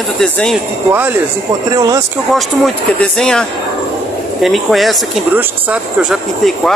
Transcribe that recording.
Desenho de toalhas, encontrei um lance que eu gosto muito, que é desenhar. Quem me conhece aqui em Brusque sabe que eu já pintei quadros.